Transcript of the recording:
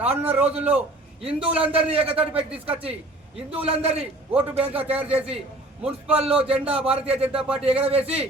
రానున్న రోజుల్లో హిందువులందరినీ ఏకతాటిపైకి తీసుకొచ్చి హిందువులందరినీ ఓటు బ్యాంక్గా తయారు చేసి మున్సిపల్లో జెండా భారతీయ జనతా పార్టీ ఎగరవేసి.